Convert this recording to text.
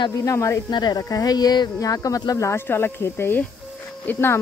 अभी ना हमारा इतना रह रखा है, ये यहाँ का मतलब लास्ट वाला खेत है ये इतना।